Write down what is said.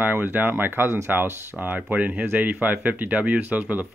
I was down at my cousin's house. I put in his 8550Ws. Those were the